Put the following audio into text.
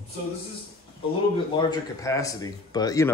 So this is a little bit larger capacity, but